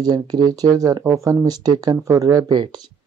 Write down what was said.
And creatures are often mistaken for rabbits.